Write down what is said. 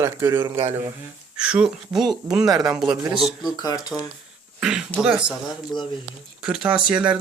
Görüyorum galiba. Bunu nereden bulabiliriz? Oluklu karton Bu da alırsalar bulabilirler. Kırtasiyelerde.